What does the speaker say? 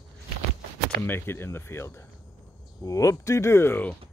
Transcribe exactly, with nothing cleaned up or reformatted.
to make it in the field. Whoop-de-doo!